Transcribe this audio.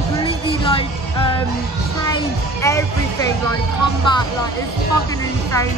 Completely like changed everything, like come back, like it's fucking insane.